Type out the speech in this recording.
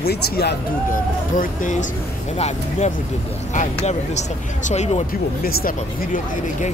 Wait till y'all do the birthdays, and I never did that. I never missed up. So even when people messed up a video they gang.